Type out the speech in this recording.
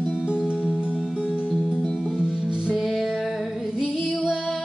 Fare thee well.